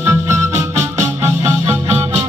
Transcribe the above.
(no speech)